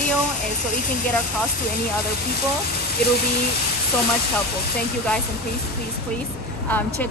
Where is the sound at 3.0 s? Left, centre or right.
Left.